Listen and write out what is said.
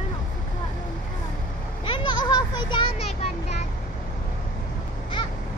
Not for quite a long time. I'm not halfway down there, Grandad.